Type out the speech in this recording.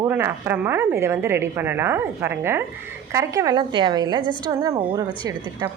ஊறின அப்புறமா நம்ம இதை வந்து ரெடி பண்ணலாம். பாருங்கள், கரைக்க வெல்லம் தேவையில்லை. ஜஸ்ட்டு வந்து நம்ம ஊற வச்சு எடுத்துக்கிட்டால்.